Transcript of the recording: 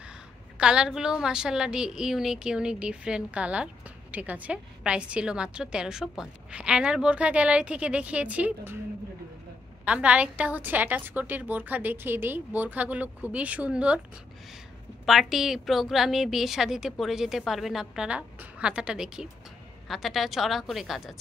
কালারগুলো মাশাআল্লাহ unique unique different colour, ঠিক আছে। প্রাইস ছিল মাত্র 1350। অ্যানার বোরখা গ্যালারি থেকে দেখিয়েছি আমরা। আরেকটা হচ্ছে অ্যাটাচ কোটির বোরখা দেখিয়ে দিই। বোরখাগুলো খুবই সুন্দর, পার্টি প্রোগ্রামে বিয়ে শাদিতে পরে যেতে পারবেন আপনারা। হাতাটা দেখি, হাতাটা চড়া করে কাজ আছে।